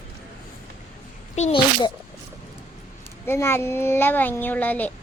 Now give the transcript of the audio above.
പിന്നെ ഇത് നല്ല ഭംഗിയുള്ള.